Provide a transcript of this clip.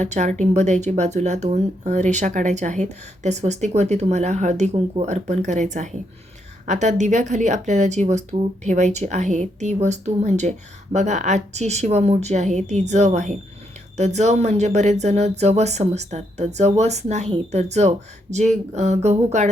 4 टिंब द्यायची, बाजूला 2 रेषा काढायच्या आहेत. त्या स्वस्तिकवरती तुम्हाला हळदी कुंकू अर्पण करायचं आहे. आता दिव्याखाली आपल्याला जी वस्तू ठेवायची आहे ती वस्तू म्हणजे बघा, आजची शिवामूठ जी आहे ती जव आहे. तर जव म्हणजे बरेच जण जवस समजतात, तर जवस नाही तर जव जे गहू काढ.